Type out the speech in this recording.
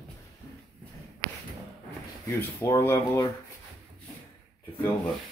Use a floor leveler to fill the